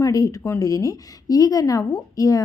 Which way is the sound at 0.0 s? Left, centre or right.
Left.